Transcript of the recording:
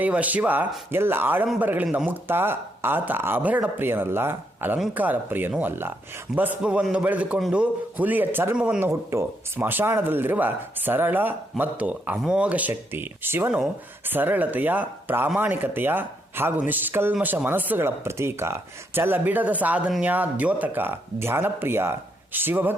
ಶಿವ ಎಲ್ಲ ಆಡಂಬರಗಳಿಂದ ಮುಕ್ತ. ಆತ ಆಭರಣ ಪ್ರಿಯನಲ್ಲ, ಅಲಂಕಾರ ಪ್ರಿಯನೂ ಅಲ್ಲ. ಭಸ್ಮವನ್ನು ಬೆಳೆದುಕೊಂಡು ಹುಲಿಯ ಚರ್ಮವನ್ನು ಹುಟ್ಟು ಸ್ಮಶಾನದಲ್ಲಿರುವ ಸರಳ ಮತ್ತು ಅಮೋಘ ಶಕ್ತಿ. ಶಿವನು ಸರಳತೆಯ, ಪ್ರಾಮಾಣಿಕತೆಯ ಹಾಗೂ ನಿಷ್ಕಲ್ಮಶ ಮನಸ್ಸುಗಳ ಪ್ರತೀಕ. ಛಲ ಬಿಡದ ಸಾಧನ್ಯ ದ್ಯೋತಕ, ಧ್ಯಾನಪ್ರಿಯ ಶಿವಭಕ್ತ.